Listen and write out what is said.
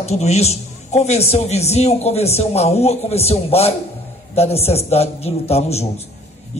Tudo isso, convencer um vizinho, convencer uma rua, convencer um bairro da necessidade de lutarmos juntos.